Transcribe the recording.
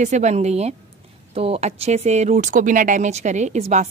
से बन गई हैं, तो अच्छे से रूट्स को बिना डैमेज करे इस बास्केट।